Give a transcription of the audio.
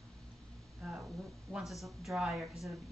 Once it's drier, because